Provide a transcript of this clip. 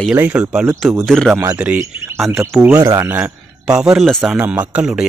இலைகள் பழுத்து உதிர்ற மாதிரி அந்த புவரான பவர்லெஸ்ஸான மக்களுடைய.